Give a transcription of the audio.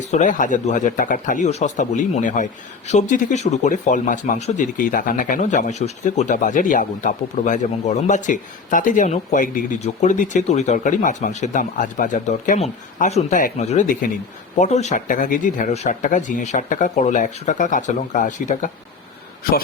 রেস্তোরাঁয় 1000-2000 টাকার থালিও সস্তা বলেই মনে হয়। সবজি থেকে শুরু করে ফল, মাছ, মাংস যেদিকেই তাকান না কেন জামাই ষষ্ঠীতে গোটা বাজারই আগুন। তাপপ্রবাহে যেমন গরম বাড়ছে, তাতে যেন কয়েক ডিগ্রি যোগ করে দিচ্ছে তরি তরকারি, মাছ মাংসের দাম। আজ বাজার দর কেমন, আসুন তা এক নজরে দেখে নিন। পটল 60 টাকা কেজি, ঢেঁড়স 60 টাকা, ঝিঙে 60 টাকা, করলা 100 টাকা, কাঁচা লঙ্কা 80 টাকা।